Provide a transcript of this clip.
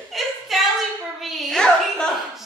It's Telly for me.